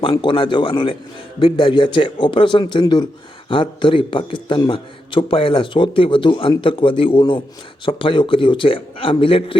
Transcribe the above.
પાંખોના જવાનોને બિરદાવ્યા છે. ઓપરેશન સિંદૂર હાથ ધરી પાકિસ્તાનમાં છુપાયેલા 100થી વધુ આતંકવાદીઓનો સફાયો કર્યો છે. આ મિલિટરી.